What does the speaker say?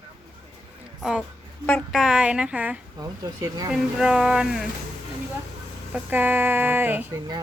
ออกประกายนะคะ เอาเจ้าเช็ดงาม เป็นบรอนซ์ประกาย เจ้าเช็ดงาม